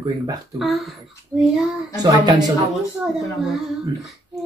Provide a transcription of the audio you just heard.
Going back to work. So I And how many canceled it. hours you gonna work?